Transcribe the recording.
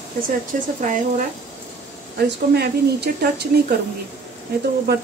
ऐसे अच्छे से फ्राई हो रहा है और इसको मैं अभी नीचे टच नहीं करूँगी, नहीं तो वो।